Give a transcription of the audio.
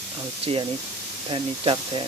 เอาเจียนี้แท่นนี้จับแทน